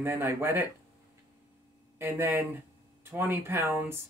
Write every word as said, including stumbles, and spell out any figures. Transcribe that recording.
And then I wet it, and then twenty pounds.